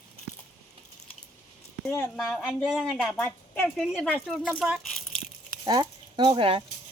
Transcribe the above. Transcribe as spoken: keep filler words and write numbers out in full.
അഞ്ചെല്ലാം കണ്ട പച്ച കിള്ളി പറിച്ചു വിടണപ്പ. ഏ, നോക്കടാ.